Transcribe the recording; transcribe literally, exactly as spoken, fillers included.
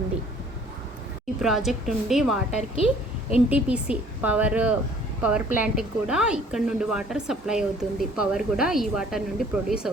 ఈ ప్రాజెక్ట్ నుండి వాటర్కి NTPC power power ప్లాంట్కి కూడా ఇక్కడ నుండి వాటర్ సప్లై అవుతుంది. పవర్ కూడా ఈ వాటర్ నుండి ప్రొడ్యూస్.